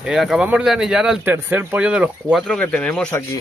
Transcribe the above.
Acabamos de anillar al tercer pollo de los cuatro que tenemos aquí.